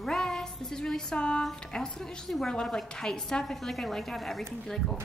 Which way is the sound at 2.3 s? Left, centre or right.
Centre.